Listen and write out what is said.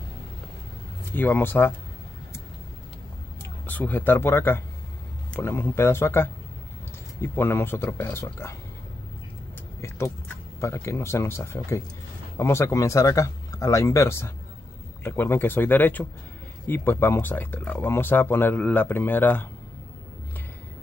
Y vamos a sujetar por acá. Ponemos un pedazo acá y ponemos otro pedazo acá. Esto para que no se nos zafe. Ok, vamos a comenzar acá a la inversa. Recuerden que soy derecho y pues vamos a este lado. Vamos a poner la primera.